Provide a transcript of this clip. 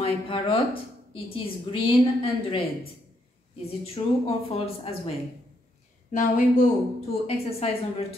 My parrot, it is green and red. Is it true or false as well? Now we go to exercise number